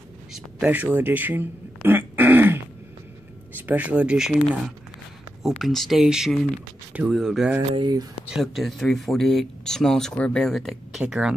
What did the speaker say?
Special edition. Special edition, open station, two-wheel drive. It's hooked to the 348 small square baler with the kicker on.